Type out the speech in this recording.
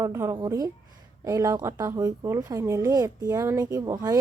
ধৰ কৰি। এই লাও কটা হৈ গ'ল ফাইনেলি। এতিয়া মানে কি বহাই।